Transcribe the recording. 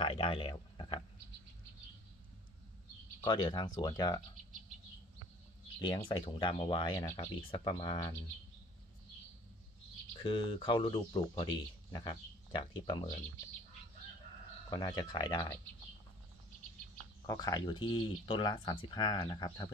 ขายได้แล้วนะครับ ก็เดี๋ยวทางสวนจะ เลี้ยงใส่ถุงดำเอาไว้นะครับ อีกสักประมาณ คือเข้าฤดูปลูกพอดีนะครับ จากที่ประเมิน ก็น่าจะขายได้ ก็ขายอยู่ที่ต้นละ 35 นะครับถ้า